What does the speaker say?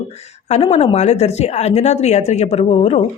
ಹನುಮನ ಮಾಲೆ ಧರಿಸಿ ಅಂಜನಾದ್ರಿ ಯಾತ್ರೆಗೆ ಬರುವವರು.